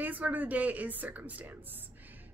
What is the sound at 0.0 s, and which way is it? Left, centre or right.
A woman's voice, right.